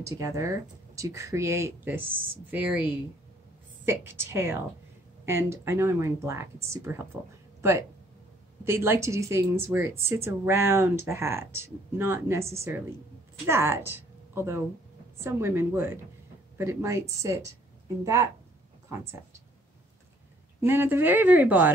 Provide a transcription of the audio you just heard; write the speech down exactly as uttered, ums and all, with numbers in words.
Together to create this very thick tail. And I know I'm wearing black, it's super helpful, but they'd like to do things where it sits around the hat, not necessarily that, although some women would, but it might sit in that concept. And then at the very, very bottom,